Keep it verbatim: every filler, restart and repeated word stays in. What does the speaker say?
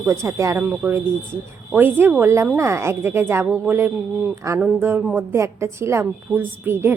গোছাতে আরম্ভ করে দিয়েছি। ওই যে বললাম না, এক জায়গায় যাব বলে আনন্দর মধ্যে একটা ছিলাম, ফুল স্পিডে।